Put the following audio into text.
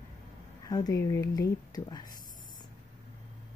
How they relate to us.